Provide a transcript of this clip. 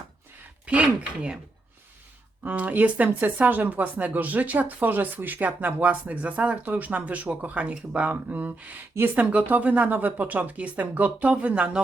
Pięknie. Jestem cesarzem własnego życia, tworzę swój świat na własnych zasadach. To już nam wyszło, kochani, chyba. Jestem gotowy na nowe początki, jestem gotowy na nowe.